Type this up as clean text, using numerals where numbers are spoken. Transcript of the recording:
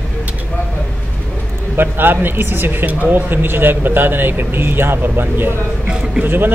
But आपने इसी section को फिर नीचे जाके बता देना है कि डी यहाँ पर बन जाए। तो जो बंदा।